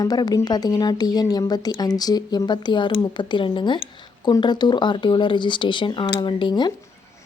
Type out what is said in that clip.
Number அப்படின்னு பார்த்தீங்கன்னா TN 85 86 32ங்க. Kundrathur ஆர்டிஓவில் registration ஆன வண்டிங்க.